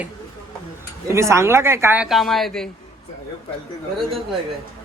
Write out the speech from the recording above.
तुम्ही सांगला काय काय काम आहे ते? करतच नाही काय.